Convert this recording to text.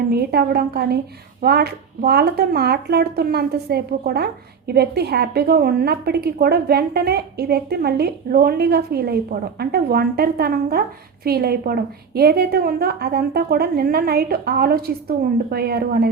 Meet అవ్వడం కానీ, వాళ్ళతో మాట్లాడుతున్నంతసేపు కూడా ఈ వ్యక్తి హ్యాపీగా ఉన్నప్పటికీ కూడా వెంటనే ఈ వ్యక్తి మళ్ళీ లోన్లీగా ఫీల్ అయిపోవడం, అంటే ఒంటరితనంగా ఫీల్ అయిపోవడం, ఏదైతే ఉందో అదంతా కూడా నిన్న నైట్ ఆలోచిస్తూ ఉండిపోయారు అనేది.